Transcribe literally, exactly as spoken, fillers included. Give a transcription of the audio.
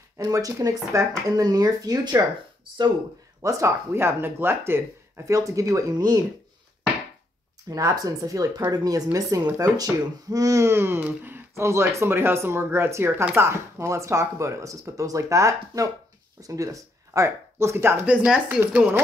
And what you can expect in the near future. So let's talk. We have neglected. I failed to give you what you need. In absence, I feel like part of me is missing without you. Hmm. Sounds like somebody has some regrets here. Cansa. Well, let's talk about it. Let's just put those like that. No, we're just gonna do this. All right, let's get down to business, see what's going on.